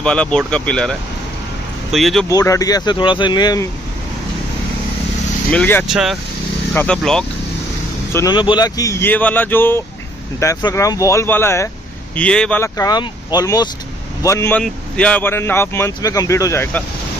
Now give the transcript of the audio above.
वाला बोर्ड का पिलर है। तो ये जो बोर्ड हट गया इससे थोड़ा सा इन्हें मिल गया अच्छा खासा ब्लॉक। तो इन्होंने बोला कि ये वाला जो डायफ्राम वॉल वाला है, ये वाला काम ऑलमोस्ट 1 मंथ या 1.5 मंथ्स में कंप्लीट हो जाएगा।